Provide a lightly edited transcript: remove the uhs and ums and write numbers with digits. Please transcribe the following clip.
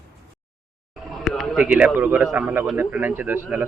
इथे गेल्याबरोबरच आम्हाला वन्य प्राण्यांच्या दर्शनाला.